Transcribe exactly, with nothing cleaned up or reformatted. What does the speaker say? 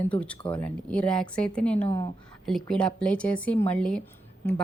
తుడుచుకోవాలండి. ఈ ర్యాక్స్ అయితే నేను లిక్విడ్ అప్లై చేసి మళ్ళీ.